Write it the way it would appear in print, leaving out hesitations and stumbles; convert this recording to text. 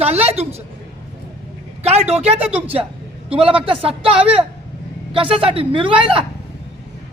चाललंय तुमचं काय? डोक्यात आहे तुमच्या? तुम्हाला फक्त सत्ता हवी आहे. कशासाठी? मिरवायला.